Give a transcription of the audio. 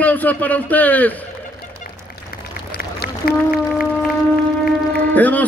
Aplausos para ustedes. Hemos